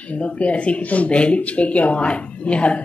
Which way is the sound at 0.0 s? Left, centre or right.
Left.